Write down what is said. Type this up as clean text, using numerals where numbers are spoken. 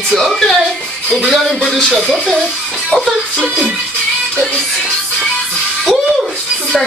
Okay. We'll be on Bootylicious. Okay. Okay. Ooh.